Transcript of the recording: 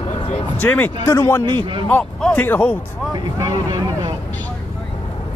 Jamie, down on one knee, up, take the hold. Put your foul on the box.